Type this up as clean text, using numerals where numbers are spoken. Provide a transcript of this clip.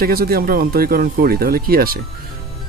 এটাকে যদি আমরা অন্তরীকরণ করি তাহলে কি আসে?